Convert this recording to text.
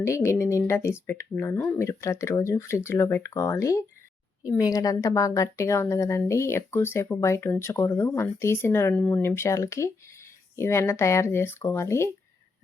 గిన్నె నిండా తీసి పెట్టుకున్నాను. మీరు ప్రతిరోజు ఫ్రిడ్జ్లో పెట్టుకోవాలి. ఈ మీగడంతా బాగా గట్టిగా ఉంది కదండి, ఎక్కువసేపు బయట ఉంచకూడదు. మనం తీసిన 2-3 నిమిషాలకి ఈ వెన్న తయారు చేసుకోవాలి.